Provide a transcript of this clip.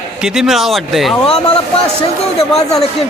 किती मिळावं वाटतंय? अहो, आम्हाला 500 देऊ दे, बाद झालं की.